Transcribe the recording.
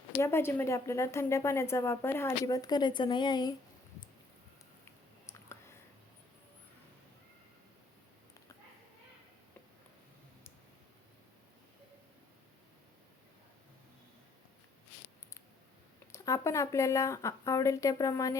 या भाजीमध्ये आपल्याला थंड पाण्याचा वापर हा अजिबात करायचा नाही आहे. आपण आपल्याला आवडेल त्याप्रमाणे.